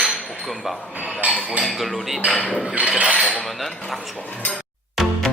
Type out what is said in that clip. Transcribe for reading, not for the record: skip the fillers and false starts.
볶음밥, 그다음에 모닝글로리 이렇게 딱 먹으면은 딱 좋아.